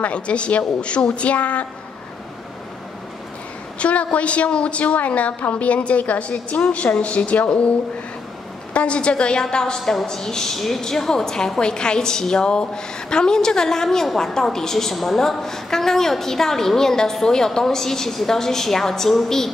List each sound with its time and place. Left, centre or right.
0.0 s a woman's voice: left
3.8 s a woman's voice: left
8.7 s a woman's voice: left; by 19.5 s centre